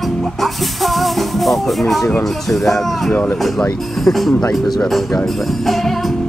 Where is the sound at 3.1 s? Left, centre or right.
Left.